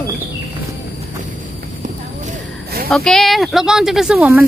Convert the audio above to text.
OK，老公，这个是我们。